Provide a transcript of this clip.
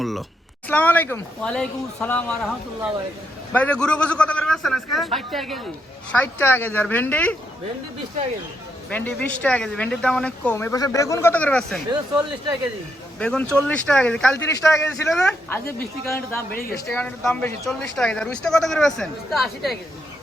মূল্য। আসসালামু আলাইকুম। ওয়ালাইকুম সালাম ওয়া রাহমাতুল্লাহ। ভাই, যে গুরু কচু কত করে পাচ্ছেন আজকে? 60 টাকা কেজি। 60 টাকা কেজি। আর ভেন্ডি? ভেন্ডি 20 টাকা কেজি। ভেন্ডি 20 টাকা কেজি। ভেন্ডির দাম অনেক কম। এপাশে বেগুন কত করে পাচ্ছেন? বেগুন 40 টাকা কেজি। বেগুন 40 টাকা কেজি। কাল 30 টাকা কেজি ছিল যে? আজকে বৃষ্টির কারণে দাম বেড়ে গেছে। 20 টাকা দাম বেশি, 40 টাকা কেজি। আর উস্তা কত করে পাচ্ছেন? 80 টাকা কেজি।